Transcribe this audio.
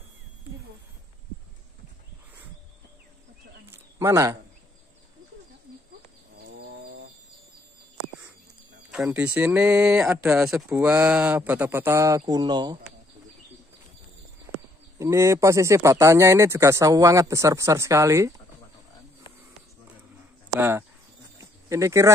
Mana? Dan di sini ada sebuah bata-bata kuno. Ini posisi batanya ini juga sangat besar-besar sekali. Nah, ini kira.